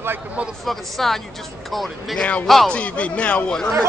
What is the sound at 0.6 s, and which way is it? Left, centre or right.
Speech, centre.